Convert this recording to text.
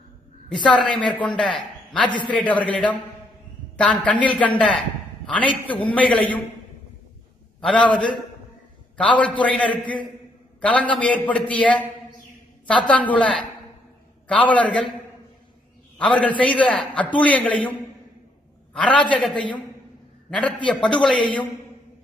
விசாரணை மேற்கொண்ட மாஜிஸ்திரேட் அவர்களிடம் தான் கண்ணில் கண்ட அனைத்து உண்மைகளையும், அதாவது காவல்துறையினருக்கு களங்கம் ஏற்படுத்திய சாத்தான்குள காவலர்கள் அவர்கள் செய்த அட்டூழியங்களையும் அராஜகத்தையும் நடத்திய படுகொலையையும்.